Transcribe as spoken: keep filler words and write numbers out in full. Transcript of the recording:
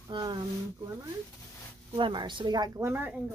Um, Glimmer? Glimmer. So we got Glimmer and